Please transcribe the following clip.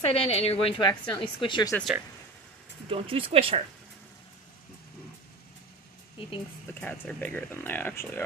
Side in and you're going to accidentally squish your sister. Don't you squish her. He thinks the cats are bigger than they actually are.